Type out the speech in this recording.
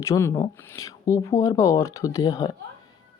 জন্য উপহার বা অর্থ দেওয়া হয়।